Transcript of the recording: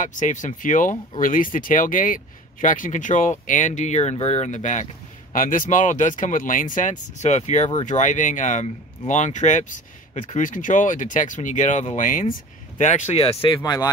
Save some fuel, release the tailgate, traction control, and do your inverter in the back. This model does come with LaneSense, so if you're ever driving long trips with cruise control, it detects when you get out of the lanes. That actually saved my life.